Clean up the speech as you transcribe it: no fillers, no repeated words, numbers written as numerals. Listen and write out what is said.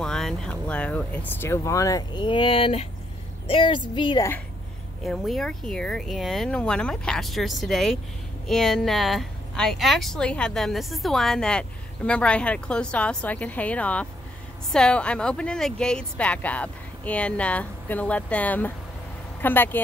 Hello, it's Jovonna, and there's Vita, and we are here in one of my pastures today. And I actually had them, this is the one that, remember, I had it closed off so I could hay it off. So I'm opening the gates back up and gonna let them come back in.